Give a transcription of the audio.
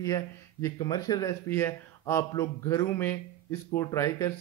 है। ये commercial recipe है, आप लोग घरों में इसको ट्राई कर।